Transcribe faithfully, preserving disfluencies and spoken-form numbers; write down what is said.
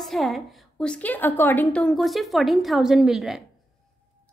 है उसके अकॉर्डिंग तो उनको सिर्फ फोर्टीन थाउजेंड मिल रहा है।